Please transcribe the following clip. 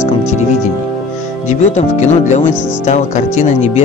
Телевидении. Дебютом в кино для Уинслет стала картина.